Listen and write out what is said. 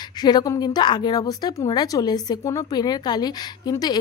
সেরকম কিন্তু আগের অবস্থায় পুনরায় চলে এসেছে। কোনো পেনের কালি কিন্তু।